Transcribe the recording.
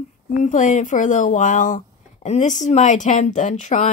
I've been playing it for a little while, and this is my attempt on